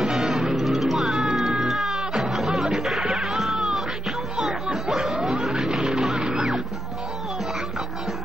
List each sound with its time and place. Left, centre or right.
0.0 s music: centre